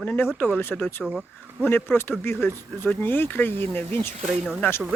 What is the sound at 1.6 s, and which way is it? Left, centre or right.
Speech, left.